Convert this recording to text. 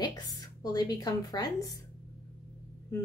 Nix? Will they become friends?